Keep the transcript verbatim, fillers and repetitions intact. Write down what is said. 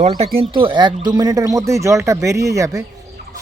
জলটা কিন্তু এক দু মিনিটের মধ্যেই জলটা বেরিয়ে যাবে।